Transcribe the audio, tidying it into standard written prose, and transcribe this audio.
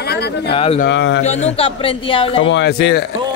Ah, no. Yo nunca aprendí a hablar. ¿Cómo decir?